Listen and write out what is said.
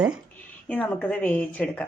ഇനി നമുക്കിത് വേവിച്ചെടുക്കാം.